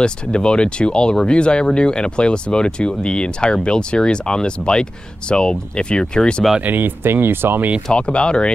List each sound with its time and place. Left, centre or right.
0.0 s speech: left
6.6 s speech: right
7.0 s speech: right
7.9 s speech: left